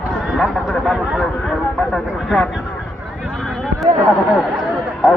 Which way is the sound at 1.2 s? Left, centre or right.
Centre.